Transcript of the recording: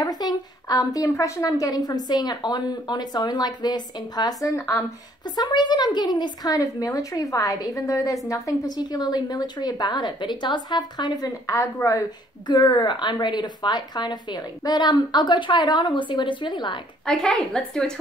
Everything. The impression I'm getting from seeing it on its own like this in person, for some reason I'm getting this kind of military vibe, even though there's nothing particularly military about it, but it does have kind of an aggro, grr, I'm ready to fight kind of feeling. But I'll go try it on and we'll see what it's really like. Okay, let's do a tour.